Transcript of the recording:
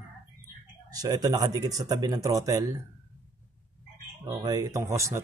So ito nakadikit sa tabi ng throttle. Okay, itong hose na.